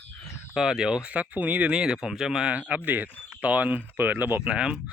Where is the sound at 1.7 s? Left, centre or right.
Centre.